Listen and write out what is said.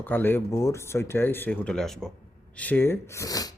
সকালে ভোর 6টায় সে হোটেলে আসবো। সে।